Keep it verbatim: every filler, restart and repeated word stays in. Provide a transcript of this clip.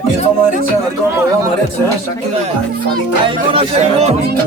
নীলফামারী চার কমল আমার। শাকিল ভাই।